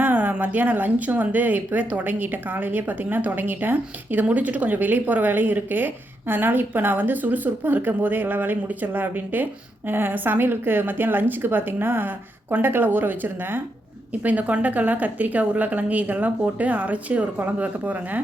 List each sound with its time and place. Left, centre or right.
0.0 s speech: right